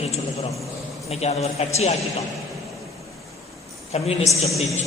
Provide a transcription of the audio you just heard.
சொல்லுகிறோம். இன்னைக்கு அதை ஒரு கட்சி ஆக்கிட்டோம், கம்யூனிஸ்ட் அப்படின்னு.